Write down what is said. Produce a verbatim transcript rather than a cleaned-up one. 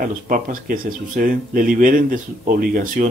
A los papas que se suceden le liberen de sus obligaciones.